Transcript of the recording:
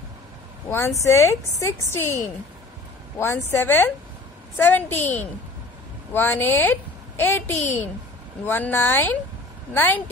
1 6 16, 1 7 17, 1 8 18, 1 9 19.